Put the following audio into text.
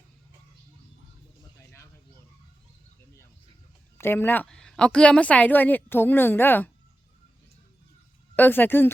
เต็มแล้ว เอาเกลือมาใส่ด้วยนี่ถุงหนึ่งเด้อ เออใส่ครึ่ง